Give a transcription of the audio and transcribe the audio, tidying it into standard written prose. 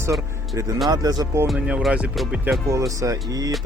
Рідина для заповнення в разі пробиття колеса і